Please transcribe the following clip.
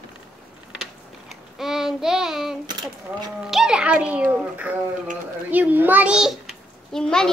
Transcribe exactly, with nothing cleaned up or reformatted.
And then, get out of you. You muddy, you muddy.